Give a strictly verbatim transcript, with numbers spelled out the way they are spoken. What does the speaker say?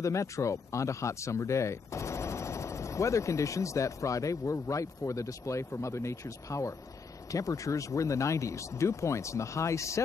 The metro on a hot summer day. Weather conditions that Friday were ripe for the display for Mother Nature's power. Temperatures were in the nineties, dew points in the high seventies.